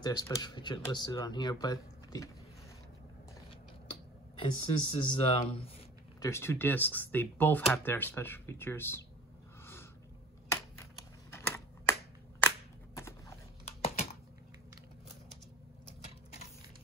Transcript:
Their special feature listed on here, but and since this there's two discs, they both have their special features.